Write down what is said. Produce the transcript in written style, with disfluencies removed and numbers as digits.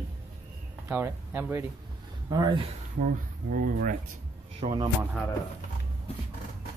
Alright, I'm ready. All right, where we were at, showing them on how to.